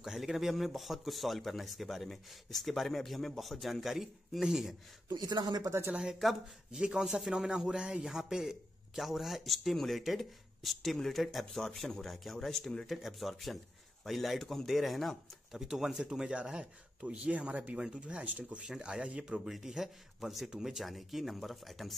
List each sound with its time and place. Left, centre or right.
0.0 s speech: centre
5.9 s speech: centre
8.0 s speech: centre
12.4 s speech: centre
12.8 s speech: centre
15.5 s speech: centre
19.5 s speech: centre